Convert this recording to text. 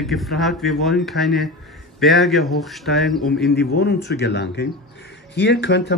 Gefragt, wir wollen keine Berge hochsteigen, um in die Wohnung zu gelangen. Hier könnte